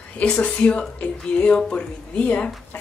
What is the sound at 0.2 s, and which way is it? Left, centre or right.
Speech, left.